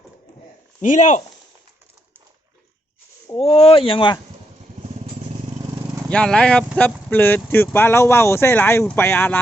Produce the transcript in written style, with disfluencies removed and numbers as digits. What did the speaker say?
หนีแล้ว โอ้ย ยังวะ ย่านหลายครับ ถ้าเปลือถืกปลาเราเว้าใส่หลายไปอาลา